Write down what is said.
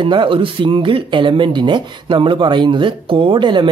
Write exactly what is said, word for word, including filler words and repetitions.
എന്ന ഒരു സിംഗിൾ എലമെന്റിനെ നമ്മൾ പറയുന്നത് കോഡ് എലമെന്റ്.